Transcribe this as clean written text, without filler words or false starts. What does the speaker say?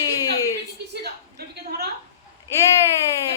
বেবিকে ধরো। এ।